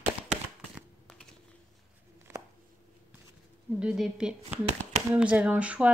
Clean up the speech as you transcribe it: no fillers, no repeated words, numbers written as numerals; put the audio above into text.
Deux d'épée. Vous avez un choix.